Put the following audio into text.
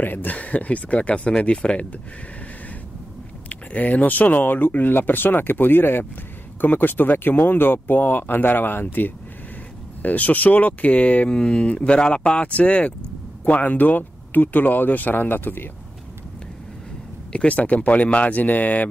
Fred, visto che la canzone è di Fred. Non sono la persona che può dire come questo vecchio mondo può andare avanti. So solo che verrà la pace quando tutto l'odio sarà andato via. E questa è anche un po' l'immagine.